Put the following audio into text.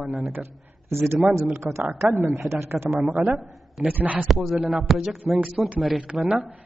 ዋና ነገር። እዚ ድማ ዝምልከቶ ኣካል ምምሕዳር ከተማ መቐለ ነቲ ንሓስቦ ዘለና ፕሮጀክት መንግስቲ እውን እቲ መሬት ክበና።